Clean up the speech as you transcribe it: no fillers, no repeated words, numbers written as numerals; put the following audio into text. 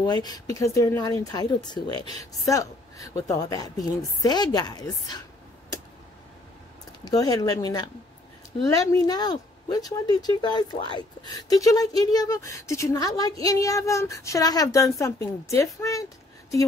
Because they're not entitled to it. So, with all that being said, guys, go ahead and let me know. Let me know. Which one did you guys like? Did you like any of them? Did you not like any of them? Should I have done something different? Do you